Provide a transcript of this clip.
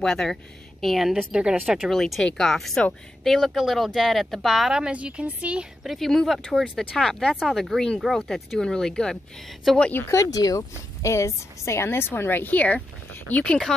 Weather, and they're going to start to really take off. So they look a little dead at the bottom, as you can see, but if you move up towards the top, that's all the green growth that's doing really good. So what you could do is, say on this one right here, you can come